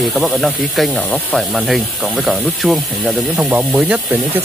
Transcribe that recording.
Thì các bác ấn đăng ký kênh ở góc phải màn hình cộng với cả nút chuông để nhận được những thông báo mới nhất về những chiếc.